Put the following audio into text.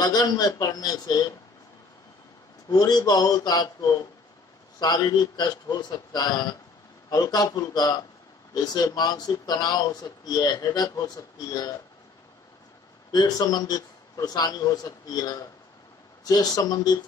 लगन में पड़ने से थोड़ी बहुत आपको शारीरिक कष्ट हो सकता है, हल्का फुल्का, जैसे मानसिक तनाव हो सकती है, हेडेक हो सकती है, पेट संबंधित परेशानी हो सकती है, चेस्ट संबंधित।